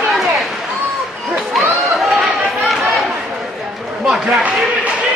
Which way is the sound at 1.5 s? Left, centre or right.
Centre.